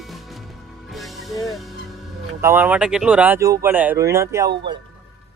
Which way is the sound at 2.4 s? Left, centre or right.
Centre.